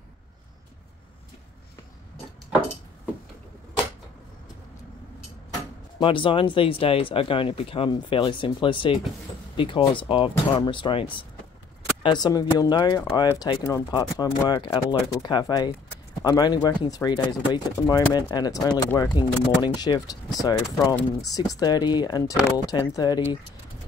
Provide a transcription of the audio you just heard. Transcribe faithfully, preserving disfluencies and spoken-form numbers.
My designs these days are going to become fairly simplistic because of time restraints. As some of you'll know, I have taken on part-time work at a local cafe. I'm only working three days a week at the moment, and it's only working the morning shift, so from six thirty until ten thirty.